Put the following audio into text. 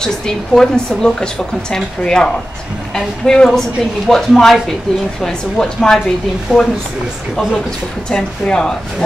Just the importance of Lukacs for contemporary art. And we were also thinking what might be the influence or what might be the importance of Lukacs for contemporary art.